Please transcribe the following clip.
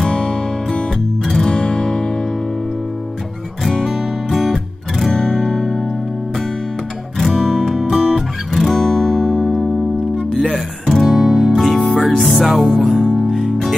Look, he first sober.